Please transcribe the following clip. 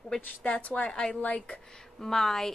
Which that's why I like my